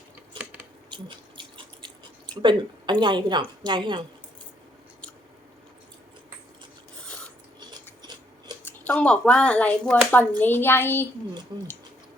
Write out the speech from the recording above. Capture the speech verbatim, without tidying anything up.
มันเป็นอันใหญ่พี่น้องใหญ่แห้ง ต้องบอกว่าไหลบัวตอนใหญ่ อืมอืม